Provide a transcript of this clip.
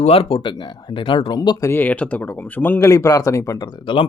போட்டுங்க. இன்றைய நாள் ரொம்ப பெரிய ஏற்றத்தை கொடுக்கும். சுமங்கலி பிரார்த்தனை பண்ணுறது இதெல்லாம்.